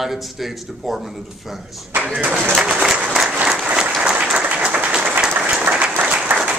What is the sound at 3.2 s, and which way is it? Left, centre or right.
Applause, centre.